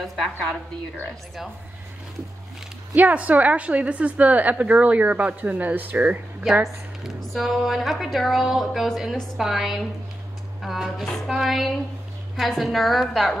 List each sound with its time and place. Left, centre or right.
0.0 s a woman's voice: centre
2.9 s a woman's voice: centre
6.5 s a woman's voice: centre